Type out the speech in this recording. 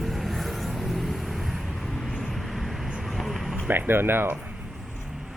แมคโดนัลล์